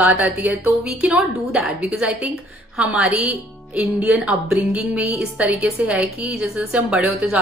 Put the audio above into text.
बात आती है तो we can not do that, because I think हमारी इंडियन अपब्रिंगिंग में ही इस तरीके से है कि जैसे जैसे हम बड़े होते